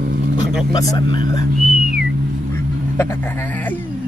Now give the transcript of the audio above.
No pasa nada.